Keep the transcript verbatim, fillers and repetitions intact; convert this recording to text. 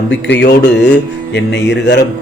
நம்பிக்கையோடு என்னை இருகரம்.